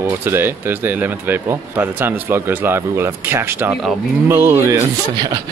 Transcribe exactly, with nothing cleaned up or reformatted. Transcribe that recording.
For today, Thursday, eleventh of April. By the time this vlog goes live, we will have cashed out our millions.